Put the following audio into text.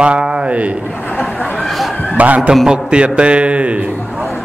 ហើយ បានទៅមុខទៀតទេ។